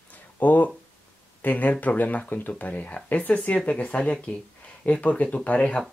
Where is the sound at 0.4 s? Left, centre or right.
Left.